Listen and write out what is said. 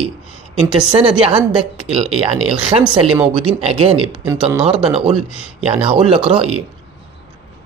انت السنة دي عندك يعني الخمسة اللي موجودين أجانب. انت النهارده أنا أقول يعني هقول لك رأيي.